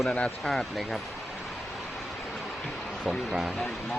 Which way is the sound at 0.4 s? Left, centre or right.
Centre.